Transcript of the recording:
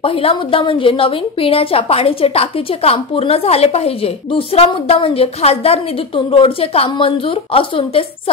पहिला मुद्दा म्हणजे नवीन पिण्याच्या पाणीचे टाकीचे काम पूर्ण झाले पाहिजे. दुसरा मुद्दा म्हणजे खासदार निधीतून रोडचे काम मंजूर असून ते.